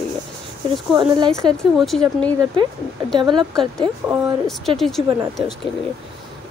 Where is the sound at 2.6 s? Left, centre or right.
Right.